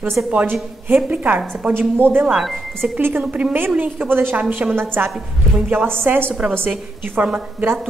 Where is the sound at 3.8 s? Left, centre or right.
Right.